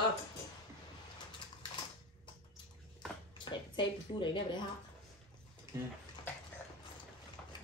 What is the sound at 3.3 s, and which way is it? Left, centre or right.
A woman's voice, centre.